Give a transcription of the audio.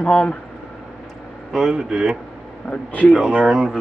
Home. Oh, it was a day. Oh, gee. Down there and